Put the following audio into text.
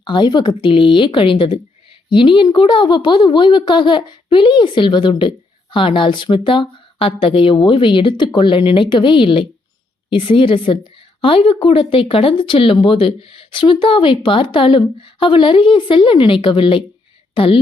ஆய்வகத்திலேயே கழிந்தது. இனியன் கூட அவ்வப்போது ஓய்வுக்காக வெளியே செல்வதுண்டு. ஆனால் ஸ்மிதா அத்தகைய ஓய்வை எடுத்துக்கொள்ள நினைக்கவே இல்லை. இசையரசன் ஆய்வுக்கூடத்தை கடந்து செல்லும் போது ஸ்மிதாவை பார்த்தாலும் அவள் அருகே செல்ல நினைக்கவில்லை. தள்ளி.